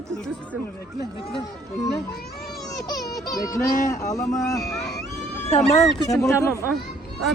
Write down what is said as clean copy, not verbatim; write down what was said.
Bekle, bekle, bekle. Bekle, ağlama. Tamam kızım, bunu tamam. Al.